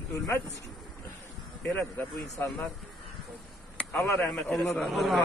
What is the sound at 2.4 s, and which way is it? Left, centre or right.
Speech, left.